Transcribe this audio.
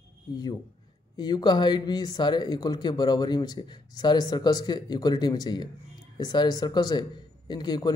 You का height भी सारे इक्वल के बराबरी में चाहिए, सारे सर्कल्स के इक्वलिटी में चाहिए। ये सारे सर्कल्स है, इनके इक्वल।